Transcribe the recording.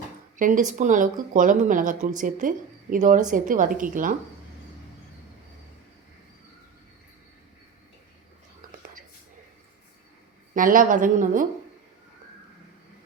2 spoon அளவுக்கு குழம்பு மிளகாத்தூள் சேர்த்து இதோடு சேர்த்து வதக்கிக்கலாம். நல்லா வதங்கினதும்.